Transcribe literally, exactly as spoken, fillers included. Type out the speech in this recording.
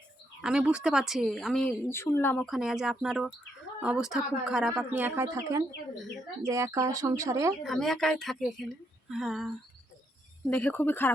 আমি বুঝতে পারছি, আমি শুনলাম ওখানে যে আপনারও অবস্থা খুব খারাপ, আপনি একাই থাকেন, যে একা সংসারে। আমি একাই থাকি এখানে। হ্যাঁ, দেখে খুবই খারাপ।